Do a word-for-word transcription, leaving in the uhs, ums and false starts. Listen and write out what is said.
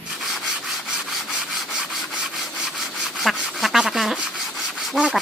ผลักผลักไปผลักมานะ ไม่ต้องกด